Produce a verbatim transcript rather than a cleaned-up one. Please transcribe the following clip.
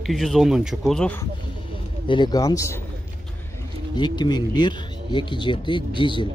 Эки жүз онунчу кузов, Элеганс, эки миң бир, эки жети дизель.